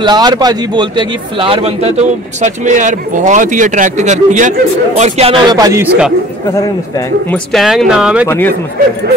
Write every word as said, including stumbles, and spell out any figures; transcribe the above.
Flower पाजी बोलते हैं कि फ्लावर बनता है, तो सच में यार बहुत ही अट्रैक्ट करती है। और क्या नाम है पाजी इसका? इसका सर मुस्टैंग। मुस्टैंग नाम है। मुस्टैंग।